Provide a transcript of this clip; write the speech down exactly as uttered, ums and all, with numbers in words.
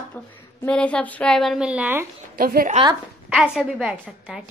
मेरे सब्सक्राइबर मिलना है तो फिर आप ऐसे भी बैठ सकते हैं।